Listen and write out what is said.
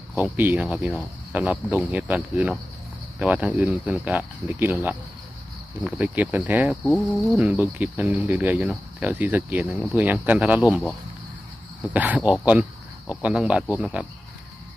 ของปีนะครับพี่น้องสำหรับดงเห็ดบ้านผือเนาะแต่ว่าทางอื่นเพิ่นก็ได้กินแล้วล่ะ เพิ่นก็ไปเก็บกันแท้พูนเบิ่งคลิปกันเรื่อยๆอยู่เนาะแถวศรีสะเกษนะอำเภอหยังกันทรลมบ่ เพิ่นก็ออกก่อน ออกก่อนทั้งบาทผมนะครับ